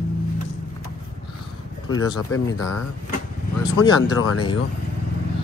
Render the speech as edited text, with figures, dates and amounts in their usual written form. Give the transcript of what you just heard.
돌려서 뺍니다. 손이 안 들어가네 이거.